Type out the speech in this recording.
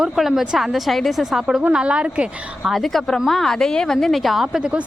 மோர் குழம்பு வச்சு அந்த சைடிஷை சாப்பிடவும் நல்லாயிருக்கு. அதுக்கப்புறமா அதையே வந்து இன்றைக்கி ஆப்பத்துக்கும்.